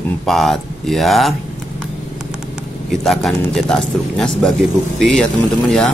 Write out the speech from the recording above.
4 ya. Kita akan cetak struknya sebagai bukti ya teman-teman ya.